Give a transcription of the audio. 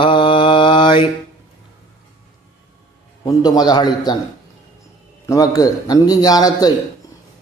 உந்து மதகளித்தன் நமக்கு நன்கு ஞானத்தை.